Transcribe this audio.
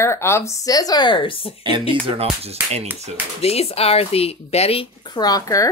Of scissors. And these are not just any scissors. These are the Betty Crocker.